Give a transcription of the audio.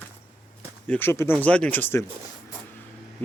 Якщо підемо в задню частину,